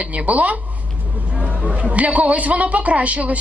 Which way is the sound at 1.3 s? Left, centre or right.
Right.